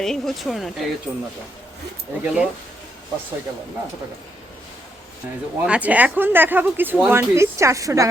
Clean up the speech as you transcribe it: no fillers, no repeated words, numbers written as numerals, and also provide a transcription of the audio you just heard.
এই হচ্ছে ওড়নাটা। এই হচ্ছে ওড়নাটা। এই গেল 5-6 কালার না, 400 টাকা। আচ্ছা, এখন দেখাবো কিছু ওয়ান পিস 400 টাকা।